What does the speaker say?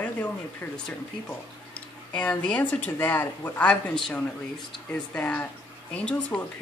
Do they only appear to certain people? And the answer to that, what I've been shown at least, is that angels will appear.